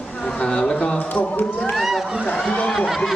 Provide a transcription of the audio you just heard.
นะครับแล้วก็ ขอบคุณเช่นกันครับที่จากที่ต้องขอบคุณ